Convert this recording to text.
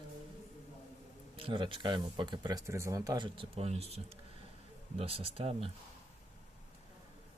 Зараз чекаємо, поки пристрій завантажиться повністю до системи.